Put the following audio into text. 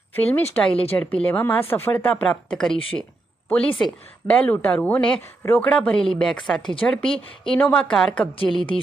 ફિલ્મી સ્ટાઇલે ઝડપી લેવામાં સફળતા પ્રાપ્ત કરી છે. પોલીસે બે લૂંટારુઓને રોકડા ભરેલી બેગ સાથે ઝડપી ઇનોવા કાર કબજે લીધી.